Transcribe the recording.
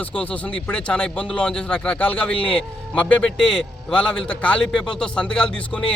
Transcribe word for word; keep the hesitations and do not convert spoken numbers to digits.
చేసుకోవాల్సి వస్తుంది. ఇప్పుడే చాలా ఇబ్బందులు అని చేసి రకరకాలుగా వీళ్ళని మభ్యపెట్టి ఇవాళ వీళ్ళతో ఖాళీ పేపర్లతో సంతకాలు తీసుకొని.